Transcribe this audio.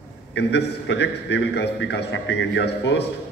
In this project, they will be constructing India's first